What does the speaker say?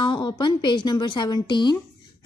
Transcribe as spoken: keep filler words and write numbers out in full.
Now open page number seventeen.